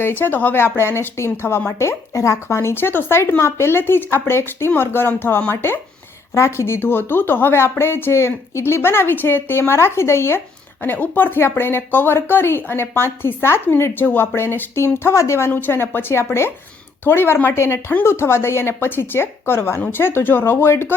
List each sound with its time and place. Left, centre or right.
0.0 s a woman's voice: left